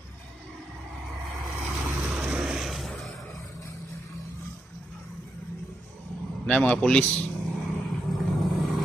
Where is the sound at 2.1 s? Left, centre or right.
Centre.